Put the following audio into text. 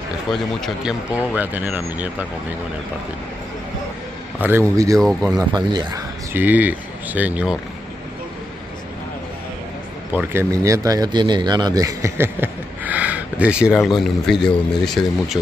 Después de mucho tiempo voy a tener a mi nieta conmigo en el partido. Haré un vídeo con la familia. Sí, señor. Porque mi nieta ya tiene ganas de decir algo en un vídeo. Me dice de mucho.